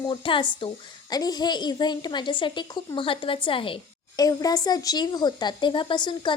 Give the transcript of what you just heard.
मोठा असतो आणि हे इव्हेंट माझ्यासाठी खूप महत्त्वाचं आहे. एवढासा जीव होता तेव्हापासून.